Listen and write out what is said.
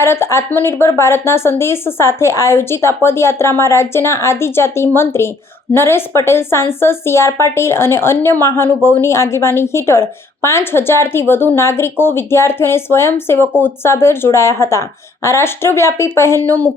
ભારત આત્મનિર્ભર ભારતના સંદેશ સાથે આયોજિત આ પદયાત્રામાં રાજ્યના આદિજાતિ મંત્રી નરેશ પટેલ, સાંસદ સીઆર પાટીલ અને અન્ય મહાનુભાવોની આગેવાની હેઠળ 5000થી વધુ નાગરિકો, વિદ્યાર્થીઓ અને સ્વયંસેવકો ઉત્સાહભેર જોડાયા હતા. આ રાષ્ટ્રવ્યાપી પહેલનો મુખ્ય